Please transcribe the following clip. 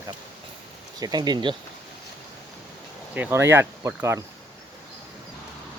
ครับ เขียดตั้งดินอยู่ โอเคขออนุญาตปลดก่อน